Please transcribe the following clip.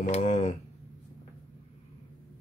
My own.